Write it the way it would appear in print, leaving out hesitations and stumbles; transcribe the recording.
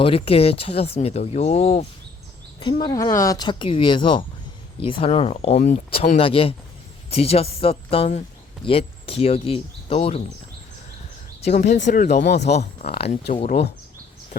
어렵게 찾았습니다. 요 팻말 하나 찾기 위해서 이 산을 엄청나게 뒤졌었던 옛 기억이 떠오릅니다. 지금 펜스를 넘어서 안쪽으로.